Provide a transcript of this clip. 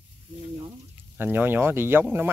Nhỏ. Hành nhỏ nhỏ thì giống nó.